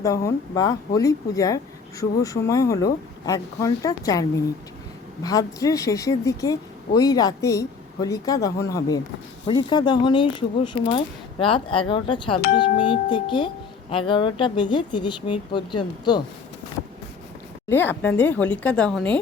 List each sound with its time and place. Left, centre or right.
0.0 s speech: centre
17.7 s a woman's voice: centre